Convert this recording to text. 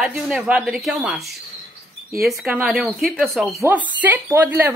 E o nevado ali que é o macho. E esse canarião aqui, pessoal, você pode levar.